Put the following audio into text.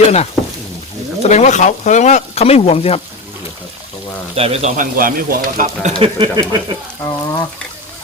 ยอะนะ แสดงว่าเขาไม่ห่วงสิครับ ครับเพราะว่า จ่ายไป2,000กว่าไม่ห่วงแล้วครับ ลูกค้าเราประจำมาก อ๋อ